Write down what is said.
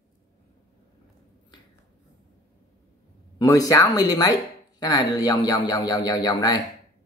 16 mm. Cái này là vòng vòng vòng vòng vòng vòng đây.